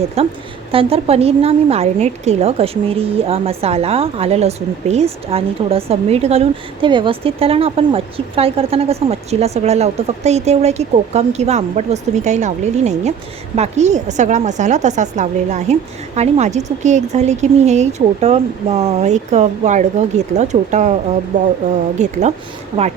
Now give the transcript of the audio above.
घेतलं. त्यानंतर पनीर ना मी मॅरिनेट केलं, कश्मीरी मसाला, आलं लसूण पेस्ट आणि थोडंसं मीठ घालून ते व्यवस्थित त्याला ना आपण मच्छी फ्राय करताना कसं मच्छीला सगळं लावतो, फक्त इथे एवढं आहे की कोकम किंवा आंबट वस्तू मी काही लावलेली नाही आहे, बाकी सगळा मसाला तसाच लावलेला आहे. आणि माझी चुकी एक झाली की मी हे छोटं एक वाडगं घेतलं, छोटं घेतलं.